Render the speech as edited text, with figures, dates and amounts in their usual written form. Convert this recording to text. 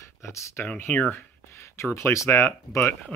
That's down here to replace that. But